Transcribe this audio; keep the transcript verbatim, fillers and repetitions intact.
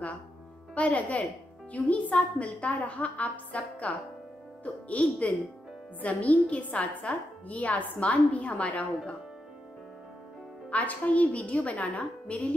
पर अगर यूं ही साथ मिलता रहा आप सबका, तो एक दिन जमीन के साथ साथ ये आसमान भी हमारा होगा। आज का ये वीडियो बनाना मेरे लिए।